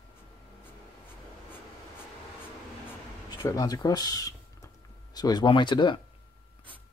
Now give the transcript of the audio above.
Straight lines across. It's always one way to do it.